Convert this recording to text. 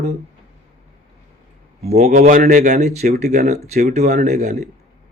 మూగవానినే కానీ చెవిటివానినే కానీ.